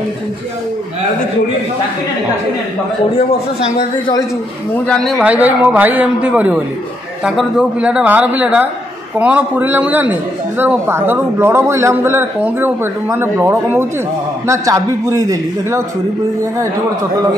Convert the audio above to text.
20 ବର୍ଷ ସାଙ୍ଗସାଥି ଚଳିଛୁ, ମୁଁ ଜାଣିନି ଭାଇ ଭାଇ ମୋ ଭାଇ ଏମିତି କରିବ ବୋଲି। ତାଙ୍କର ଯେଉଁ ପିଲାଟା ବାହାର ପିଲାଟା କ'ଣ ପୁରିଲା ମୁଁ ଜାଣିନି। ଯେତେବେଳେ ମୋ ପାଦରୁ ବ୍ଲଡ଼ ବୋହିଲା, ମୁଁ କହିଲି କ'ଣ କିରେ, ମୋ ପେଟ ମାନେ ବ୍ଲଡ଼ କମଉଛି ନା ଚାବି ପୁରେଇ ଦେଲି। ଦେଖିଲା ଆଉ ଛୁରୀ ପୁରେଇ ଦେଇକା ଏଠି ଗୋଟେ ଚୋଟ ଲଗେଇ।